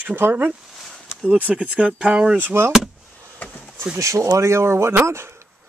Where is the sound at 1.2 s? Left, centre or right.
Right.